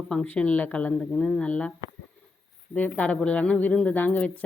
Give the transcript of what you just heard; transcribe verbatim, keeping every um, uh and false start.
ஃபங்க்ஷனில் கலந்துக்கின்னு நல்லா இது தடபுடலான விருந்து தாங்க வச்சு.